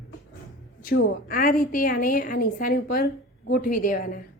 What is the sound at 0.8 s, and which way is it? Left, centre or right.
A woman's voice, left.